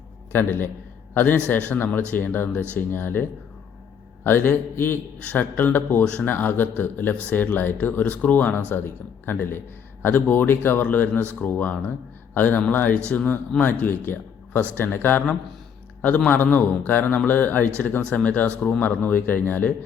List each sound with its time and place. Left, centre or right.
0.3 s a man's voice: left